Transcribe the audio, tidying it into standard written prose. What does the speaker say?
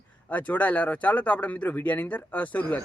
જોડાયેલા રહો. ચાલો તો આપણે મિત્રો વિડીયોની અંદર શરૂઆત.